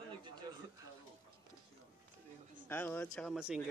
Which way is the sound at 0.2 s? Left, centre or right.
Centre.